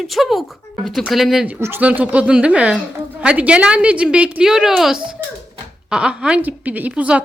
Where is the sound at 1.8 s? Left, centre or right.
Right.